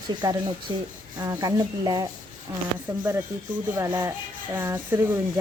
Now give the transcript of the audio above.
கருநொச்சி, கண்ணுப்பிள்ளை, செம்பருத்தி, தூதுவளை, சிறுகுறிஞ்சா.